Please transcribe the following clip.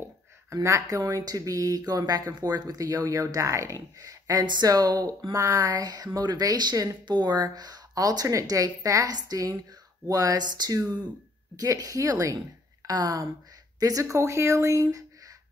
I'm not going to be going back and forth with the yo-yo dieting. And so my motivation for alternate day fasting was to get healing, physical healing.